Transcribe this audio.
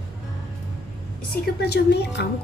इसी के ऊपर जो हमने आम।